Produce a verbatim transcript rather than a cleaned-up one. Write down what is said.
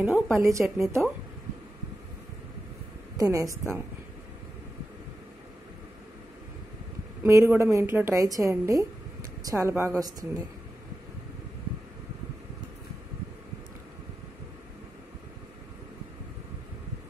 నేను పల్లీ చట్నీతో తినేస్తాము. మీరు కూడా మీ ఇంట్లో ట్రై చేయండి, చాలా బాగా వస్తుంది.